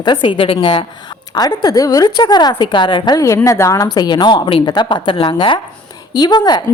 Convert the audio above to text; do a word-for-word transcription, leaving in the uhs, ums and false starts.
செய்திடுங்க. அடுத்தது விருச்சக ராசிக்காரர்கள் என்ன தானம் செய்யணும் அப்படின்றத பார்த்துடலாங்க. இவங்க.